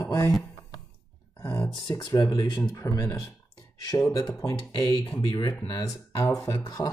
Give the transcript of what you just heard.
That way, at 6 revolutions per minute. Show that the point A can be written as alpha.